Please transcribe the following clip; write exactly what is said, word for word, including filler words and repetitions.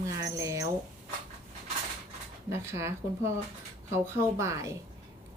งานแล้ว นะคะ คุณพ่อเขาเข้าบ่าย